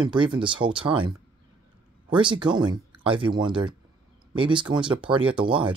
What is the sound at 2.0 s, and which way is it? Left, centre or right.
Speech, centre.